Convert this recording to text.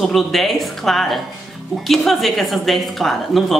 Sobrou 10 claras. O que fazer com essas 10 claras? Não vamos.